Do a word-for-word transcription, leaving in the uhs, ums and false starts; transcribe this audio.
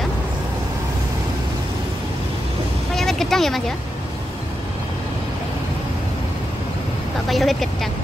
Kayak wit gedang ya, Mas ya? Kok kayak wit gedang?